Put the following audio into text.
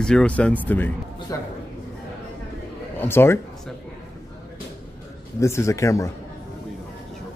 Zero sense to me. What's that for? I'm sorry? What's that for? This is a camera.